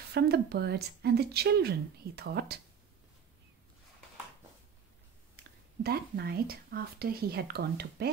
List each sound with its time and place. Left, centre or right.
0.1 s speech: right
5.3 s speech: right